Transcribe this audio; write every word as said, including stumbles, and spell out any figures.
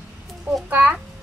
পোকা।